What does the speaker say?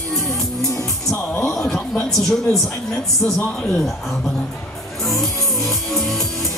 So, komm, weil es so schön ist, ein letztes Mal. Aber dann.